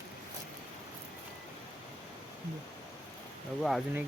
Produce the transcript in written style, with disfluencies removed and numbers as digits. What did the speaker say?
बघू अजून एक.